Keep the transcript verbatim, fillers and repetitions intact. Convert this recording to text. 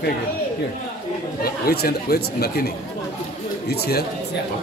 Here. Wait, and wait, Makini. It's here. Yeah.